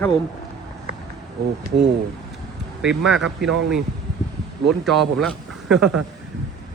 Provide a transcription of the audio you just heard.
ครับผม โอ้โห เต็มมากครับพี่น้องนี่ ล้นจอผมแล้ว